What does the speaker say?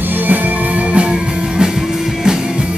(no speech)